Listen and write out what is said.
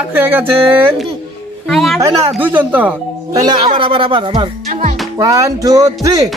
হয়ে গেছে, তাই না? দুইজন তো, তাহলে আবার আবার আবার আবার। 1 2 3।